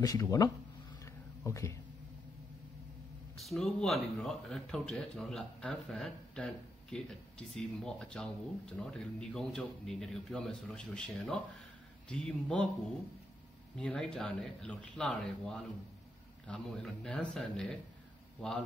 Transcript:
မရှိလို့ပေါ့နော်။ Okay Snow ကနေပြီးတော့ထုတ်တဲ့ကျွန်တော်တို့က Anfan 10K DC mod အကြောင်းကိုကျွန်တော်ဒီနိဂုံးချုပ်အနေနဲ့ဒီကိုပြောမယ်ဆိုလို့ရှိလို့ရှိရင်တော့ဒီ mod ကိုမြင်လိုက်တာနဲ့အဲ့လိုလှတယ်ကွာလို့ဒါမှမဟုတ်အဲ့လိုနန်းဆန်တယ်ကွာ။